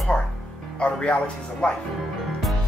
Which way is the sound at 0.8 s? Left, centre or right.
Centre.